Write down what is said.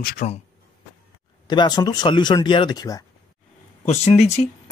Armstrong. ତେବେ ଆସନ୍ତୁ ସଲ୍ୟୁସନ୍ଟି ୟାର ଦେଖିବା। କୋଶ୍ଚିନ୍ ଦେଇଛି।